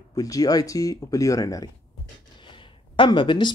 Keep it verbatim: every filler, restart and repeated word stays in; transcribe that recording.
وال GIT وبال urinary. اما بالنسبة.